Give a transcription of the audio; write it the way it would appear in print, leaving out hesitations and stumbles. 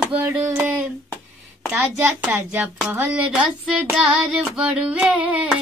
बड़ुए, ताजा ताजा फल रसदार बड़ुए।